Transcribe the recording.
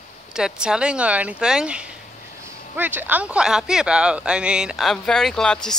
dead telling or anything, which I'm quite happy about. I mean, I'm very glad to